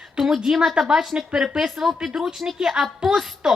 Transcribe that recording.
Тому Діма Табачник переписував підручники, а пусто.